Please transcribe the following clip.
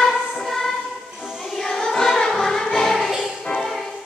And you're the one I wanna marry.